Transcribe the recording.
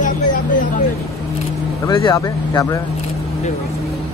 रमीला जी यहाँ पे कैमरे में।